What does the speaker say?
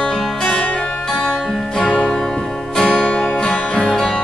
(no speech)